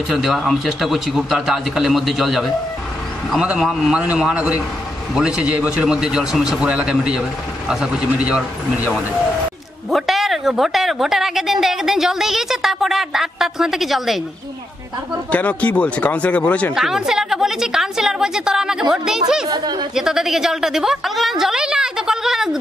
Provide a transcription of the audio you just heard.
দেওয়া আমি চেষ্টা করছি খুব তাড়াতাড়ি আজকালের মধ্যে জল যাবে। আমাদের মাননীয় মহানাগরিক বলেছে যে এই বছরের মধ্যে জল সমস্যা পুরো এলাকায় মিটে যাবে। আশা করছি মিটে যাওয়া আমাদের। ভোটের আগের দিন একদিন জল দিয়ে গিয়েছে, তারপরে আর তখন থেকে জল দেয়নি। কেন কি বলছে? কাউন্সিলরকে বলেছেন? কাউন্সিলরকে বলেছি, কাউন্সিলর বলছে তোরা আমাকে ভোট দিয়েছিস যে তোদের দিকে জলটা দিব। কলগুলো জলেই নাই তো, কলগুলো।